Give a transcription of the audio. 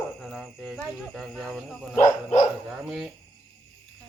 วัฒนังเตชีวิตังยาวนิพพานังสรณังคัจฉามิ